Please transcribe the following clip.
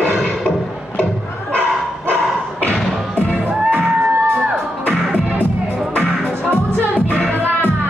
超正点的啦！